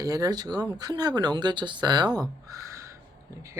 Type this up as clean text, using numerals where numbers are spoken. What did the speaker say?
얘를 지금 큰 화분에 옮겨줬어요. 이렇게.